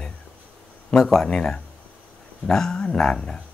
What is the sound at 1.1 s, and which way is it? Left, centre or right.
Speech, centre.